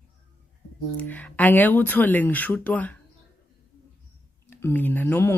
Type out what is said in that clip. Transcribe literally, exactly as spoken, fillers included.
Angeke uthole ngishutwa mina noma.